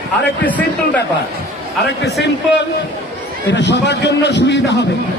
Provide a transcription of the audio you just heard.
আরেকটি সিম্পল ব্যাপার, আরেকটি সিম্পল, এটা সবার জন্য সুবিধা হবে।